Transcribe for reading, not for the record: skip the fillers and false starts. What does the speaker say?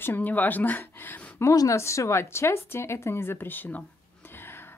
Общем, неважно. Можно сшивать части, это не запрещено.